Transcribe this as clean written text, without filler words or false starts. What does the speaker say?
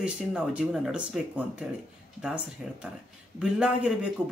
ದೃಷ್ಟಿಯಿಂದ ನಾವು ಜೀವನ ನಡೆಸಬೇಕು ಅಂಥೇಳಿ ದಾಸರು ಹೇಳ್ತಾರೆ. ಬಿಲ್ಲಾಗಿರಬೇಕು.